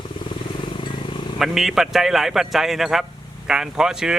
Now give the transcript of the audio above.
มันมีปัจจัยหลายปัจจัยนะครับ การเพาะเชื้อ